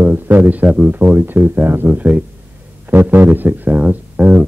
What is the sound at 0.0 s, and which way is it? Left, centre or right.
A man's voice, right.